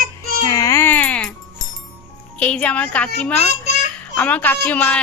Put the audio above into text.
হ্যাঁ, এই যে আমার কাকিমা, আমার কাকিমা।